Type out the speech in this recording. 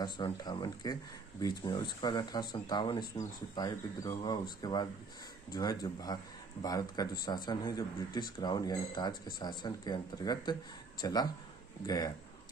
1858 के बीच में। उसके बाद 1857 ईस्वी में सिपाही विद्रोह हुआ। उसके बाद जो है जो भारत का जो शासन है जो ब्रिटिश क्राउन यानी ताज के शासन के अंतर्गत चला गया।